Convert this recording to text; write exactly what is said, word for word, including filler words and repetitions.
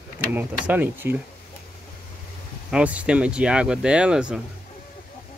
Remonta só lentilha. Olha o sistema de água delas, ó.